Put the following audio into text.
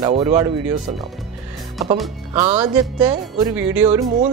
ഒരുപാട് വീഡിയോസ് ഉണ്ടാവും. അപ്പം ആദ്യത്തെ ഒരു വീഡിയോ ഒരു 3